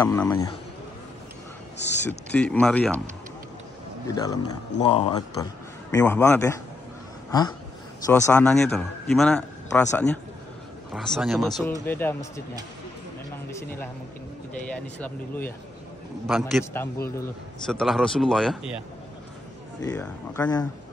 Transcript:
Namanya Siti Maryam di dalamnya. Allahu Akbar. Mewah banget ya. Hah? Suasananya itu loh. Gimana perasaannya? Rasanya masuk. Betul beda masjidnya. Memang disinilah mungkin kejayaan Islam dulu ya. Bangkit Istanbul dulu. Setelah Rasulullah ya. Iya. Iya, makanya.